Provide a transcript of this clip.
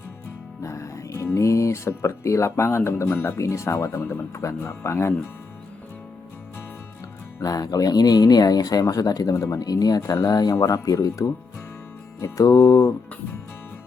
Nah, ini seperti lapangan teman-teman, tapi ini sawah teman-teman, bukan lapangan. Nah, kalau yang ini ya yang saya maksud tadi teman-teman. Ini adalah yang warna biru itu.